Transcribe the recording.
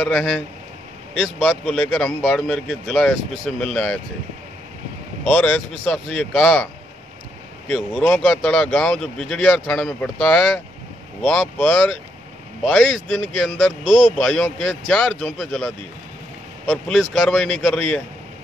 कर रहे हैं। इस बात को लेकर हम बाड़मेर के जिला एसपी से मिलने आए थे और एसपी साहब से ये कहा कि हुरों का तड़ा गांव जो बिजड़ियार थाने में पड़ता है, वहां पर 22 दिन के अंदर दो भाइयों के 4 झोंपे जला दिए और पुलिस कार्रवाई नहीं कर रही है।